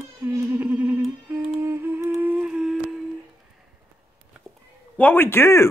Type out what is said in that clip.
What we do?